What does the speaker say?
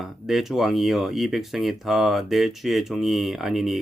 내 주 왕이여, 이 백성이 다 내 주의 종이 아니니.